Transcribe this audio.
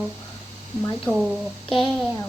ไม้โทแก้ว